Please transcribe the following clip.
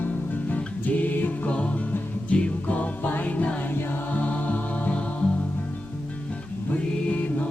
Дівко, дівко файна я, вино.